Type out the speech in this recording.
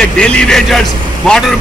Daily wagers, water.